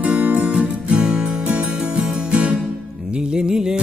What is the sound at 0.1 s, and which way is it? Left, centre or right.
Music, right.